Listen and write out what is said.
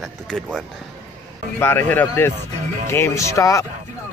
Got the good one. About to hit up this GameStop.